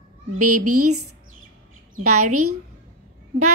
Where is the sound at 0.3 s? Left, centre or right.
Right.